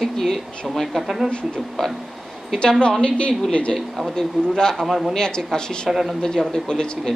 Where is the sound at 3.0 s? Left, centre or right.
Left.